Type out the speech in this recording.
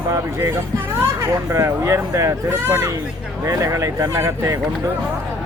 கும்பாபிஷேகம் போன்ற உயர்ந்த திருப்பணி வேலைகளை தன்னகத்தே கொண்டு.